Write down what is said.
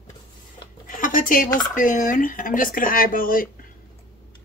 Half a tablespoon. I'm just going to eyeball it.